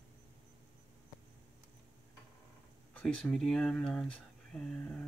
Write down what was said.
Place a medium non-slick pan.